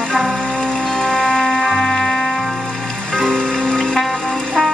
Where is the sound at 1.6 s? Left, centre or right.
Centre.